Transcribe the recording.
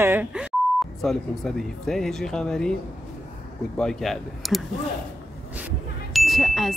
سال 517 هجری قمری goodbye کرده. چه از.